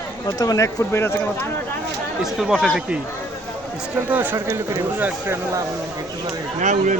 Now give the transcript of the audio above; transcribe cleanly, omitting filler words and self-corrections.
কতক্ষণ 1 ফুট বেড়ে আছে মাত্র। স্কুল বসাইছে কি? স্কুল তো সরকারি লোকের। না উড়ে।